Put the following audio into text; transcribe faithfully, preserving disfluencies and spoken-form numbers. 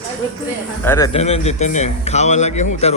અરે ધનંજય, તને ખાવા લાગે હું તારું.